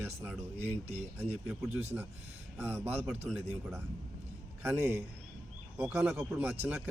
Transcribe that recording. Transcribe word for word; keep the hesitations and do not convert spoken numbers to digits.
చేస్తున్నాడు ఏంటి అని చెప్పి ఎప్పుడు చూసినా ఆ, బాధపడుతుండేది ఈమె కూడా. కానీ ఒకానొకప్పుడు మా చిన్నక్క.